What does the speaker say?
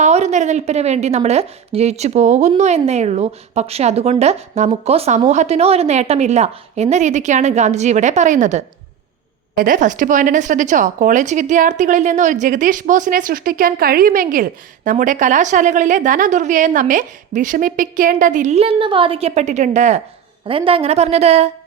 ആ ഒരു നിലനിൽപ്പിന് വേണ്ടി നമ്മൾ ജയിച്ചു പോകുന്നു എന്നേ ഉള്ളൂ. പക്ഷെ അതുകൊണ്ട് നമുക്കോ സമൂഹത്തിനോ ഒരു നേട്ടമില്ല എന്ന രീതിക്കാണ് ഗാന്ധിജി ഇവിടെ പറയുന്നത്. അതായത് ഫസ്റ്റ് പോയിന്റിനെ ശ്രദ്ധിച്ചോ? കോളേജ് വിദ്യാർത്ഥികളിൽ നിന്ന് ഒരു ജഗദീഷ് ബോസിനെ സൃഷ്ടിക്കാൻ കഴിയുമെങ്കിൽ നമ്മുടെ കലാശാലകളിലെ ധനദുർവ്യയം നമ്മെ വിഷമിപ്പിക്കേണ്ടതില്ലെന്ന് വാദിക്കപ്പെട്ടിട്ടുണ്ട്. അതെന്താ അങ്ങനെ പറഞ്ഞത്?